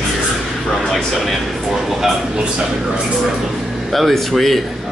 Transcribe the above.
From like 7 a.m. to 4, we'll just have the garage door open. That'll be sweet.